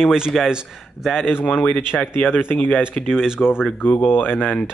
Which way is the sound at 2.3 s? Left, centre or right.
Left.